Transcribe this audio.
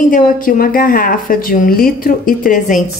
Deu aqui uma garrafa de 1 litro e 300